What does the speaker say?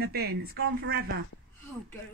The bin. It's gone forever. Oh, go.